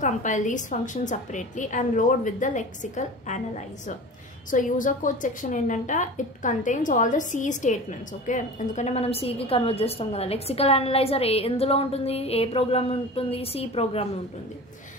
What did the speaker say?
Compile these functions separately and load with the lexical analyzer. So user code section ఏంటంటే it contains all the C statements. Okay, ఎందుకంటే మనం సికి convert చేస్తాం కదా. Lexical analyser ఎందులో ఉంటుంది, ఏ ప్రోగ్రామ్ ఉంటుంది? సి ప్రోగ్రామ్లో ఉంటుంది.